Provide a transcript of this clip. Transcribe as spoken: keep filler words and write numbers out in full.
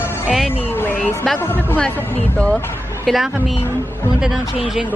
Anyways, bago kami pumasok dito, kailangan kaming pumunta ng changing room.